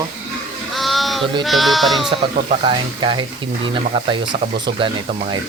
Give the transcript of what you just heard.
Tuloy-tuloy pa rin sa pagpapakain kahit hindi na makatayo sa kabusugan itong mga ito.